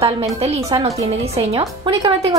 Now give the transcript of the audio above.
Totalmente lisa, no tiene diseño. Únicamente.